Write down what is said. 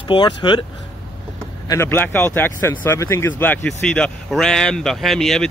Sport hood and a blackout accent, so everything is black. You see the Ram, the Hemi, everything.